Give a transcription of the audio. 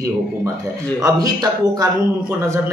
हुकूमत है। अभी तक वो कानून उनको नजर।